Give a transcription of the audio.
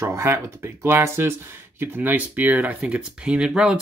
Straw hat with the big glasses. You get the nice beard. I think it's painted relatively.